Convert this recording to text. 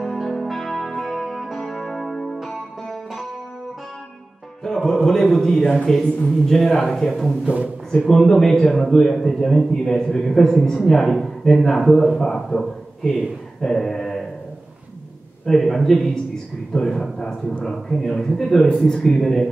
Però volevo dire anche in generale che appunto secondo me c'erano due atteggiamenti diversi, perché Pessimi Segnali è nato dal fatto che Lele Evangelisti, scrittore fantastico però anche nero, se te dovessi scrivere